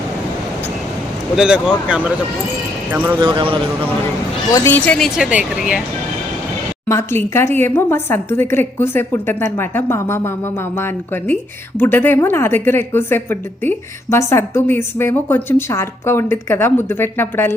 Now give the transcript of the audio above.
उधर देखो, कैमरा चप्पू, कैमरा देखो, कैमरा देखो, कैमरा देखो। वो नीचे नीचे देख रही है। మా క్లింకారి ఏమో మా సంతు దగ్గర ఎక్కువసేపు ఉంటుందన్నమాట, మామ మామ మామ అనుకొని. బుడ్డదేమో నా దగ్గర ఎక్కువసేపు ఉంటుంది. మా సంతు మీసమేమో కొంచెం షార్ప్గా ఉండిద్ది కదా ముద్దు పెట్టినప్పుడల్లా.